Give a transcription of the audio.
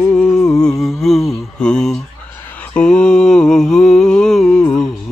Oh.